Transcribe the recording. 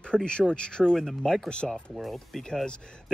Pretty sure it's true in the Microsoft world because